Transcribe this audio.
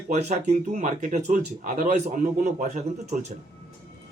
পয়সা কিন্তু মার্কেটে চলছে, আদারওয়াইজ অন্য কোনো পয়সা কিন্তু চলছে না।